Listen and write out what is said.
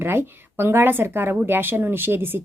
ರಾಯ್. ಬಂಗಾಳ ಸರ್ಕಾರವು ಡ್ಯಾಶ್ ಅನ್ನು ನಿಷೇಧಿಸಿತು.